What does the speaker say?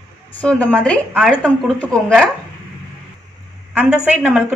So இந்த மாதிரி அழுத்தம் கொடுத்துக்கோங்க. அந்த சைடு நம்மளுக்கு